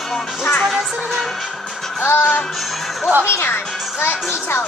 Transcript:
Which one is it again? Well, hang on. Let me tell.